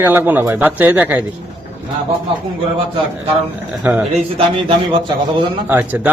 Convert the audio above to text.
লাগবো না ভাই, বাচ্চাই দেখাই দিই। না, বাপ মা কোন ঘরের বাচ্চা, কারণ এটা হচ্ছে দামি দামি বাচ্চা, কথা বোঝেন না? আচ্ছা।